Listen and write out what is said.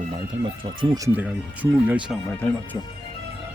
많이 닮았죠. 중국 침대가 아니고 중국 열차랑 많이 닮았죠.